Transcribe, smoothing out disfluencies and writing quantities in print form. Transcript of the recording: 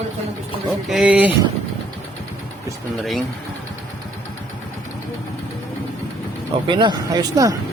Okay. Piston ring. Okay na, ayos na.